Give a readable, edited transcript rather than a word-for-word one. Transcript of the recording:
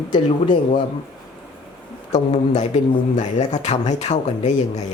จะรู้ได้ว่า ตรงมุมไหนเป็นมุมไหนแล้วก็ทำให้เท่ากันได้ยังไง